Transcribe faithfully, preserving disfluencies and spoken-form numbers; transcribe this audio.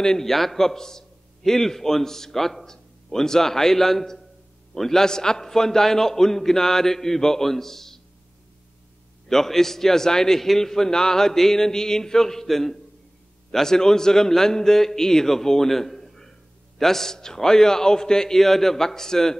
Jakobs, hilf uns, Gott, unser Heiland, und lass ab von deiner Ungnade über uns. Doch ist ja seine Hilfe nahe denen, die ihn fürchten, dass in unserem Lande Ehre wohne, dass Treue auf der Erde wachse.